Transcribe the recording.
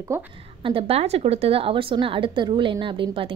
இருக்கும். அந்த பேட்சை கொடுத்தது அவர் சொன்ன அடுத்த ரூல் என்ன அப்படின்னு பார்த்தீங்கன்னா.